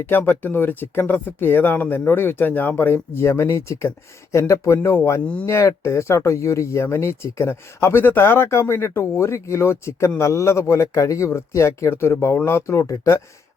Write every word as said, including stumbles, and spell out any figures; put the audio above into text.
കഴിക്കാൻ പറ്റുന്ന ഒരു ചിക്കൻ റെസിപ്പി ഏതാണെന്ന് എന്നോട് ചോദിച്ചാൽ ഞാൻ പറയും യമനി ചിക്കൻ. എന്റെ പൊന്നു, അന്യായ ടേസ്റ്റാട്ടോ ഈ ഒരു യമനി ചിക്കന്. അപ്പോൾ ഇത് തയ്യാറാക്കാൻ വേണ്ടിയിട്ട് ഒരു കിലോ ചിക്കൻ നല്ലതുപോലെ കഴുകി വൃത്തിയാക്കിയെടുത്ത് ഒരു ബൗളിനകത്തിലോട്ടിട്ട്.